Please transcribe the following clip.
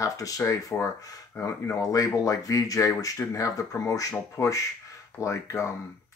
Have to say, for a label like Vee-Jay, which didn't have the promotional push like